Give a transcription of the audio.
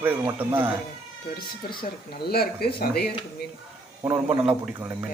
மட்டும்தான். பெருசு பெருசாக இருக்குது, நல்லா இருக்குது, சதையாக இருக்குது மீன். உனக்கு ரொம்ப நல்லா பிடிக்கும் மீன்.